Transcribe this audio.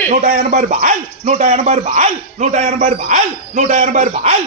180 రూపాయలు, 180 రూపాయలు, 180 రూపాయలు, 180 రూపాయలు.